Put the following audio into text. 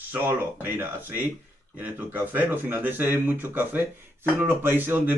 Solo, mira, así. Tienes tu café. Los finlandeses beben mucho café. Es uno de los países donde